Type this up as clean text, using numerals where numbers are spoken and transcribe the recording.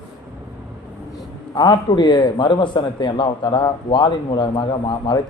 ஆட்டுடைய மர்மஸ்தானத்தை அல்லாஹ் தஆலா வாளின் மூலமாக மறைத்து.